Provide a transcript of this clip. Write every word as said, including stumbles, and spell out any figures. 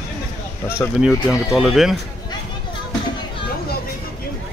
Tasat venue tiang ke tolevin.